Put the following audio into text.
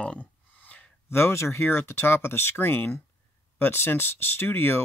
Those are here at the top of the screen, but since Studio